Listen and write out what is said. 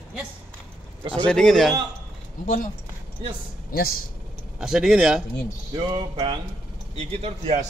Yes. AC dingin ya? Ampun. Yes. Yes. AC dingin ya? Dingin. Yo, Bang. Iki tur biasa.